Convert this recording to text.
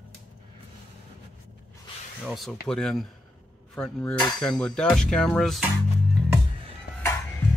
We also put in front and rear Kenwood dash cameras.